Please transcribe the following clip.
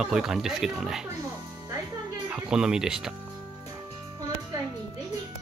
こういう感じですけどもね、箱のみでした。